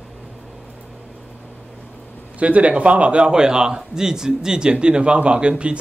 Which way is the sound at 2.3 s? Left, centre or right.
Right.